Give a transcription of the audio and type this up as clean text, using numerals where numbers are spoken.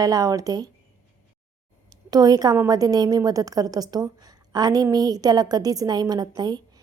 आवडते. तोही कामामध्ये नेहमी मदत करत असतो आणि मीही त्याला कधीच नाही म्हणत नाही.